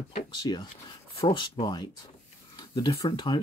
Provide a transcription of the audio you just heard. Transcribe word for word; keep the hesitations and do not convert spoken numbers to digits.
Hypoxia, frostbite, the different types.